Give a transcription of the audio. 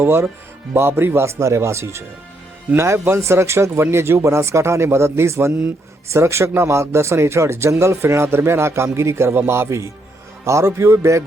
બાબરીવાસના રહેવાસી છે. નાયબ વન સંરક્ષક, વન્યજીવ, બનાસકાંઠા અને મદદનીશ વન સંરક્ષકના માર્ગદર્શન હેઠળ જંગલ ફેરણા દરમિયાન આ કામગીરી કરવામાં આવી. આરોપીઓએ બે